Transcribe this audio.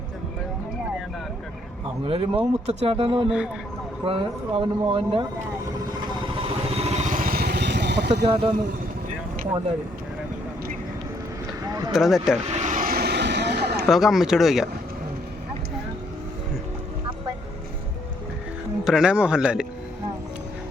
അങ്ങനെ വരുമ്പോൾ മുത്തച്ഛനായിട്ടാണ് വന്നത്. അവന്റെ മോഹന്റെ മുത്തച്ഛനായിട്ട് വന്നത് മോഹൻലാൽ. ഉത്തരം തെറ്റാണ്. അപ്പോൾ നമുക്ക് അമ്മച്ചിയോട് ചോദിക്കാം. പ്രണയ മോഹൻലാൽ.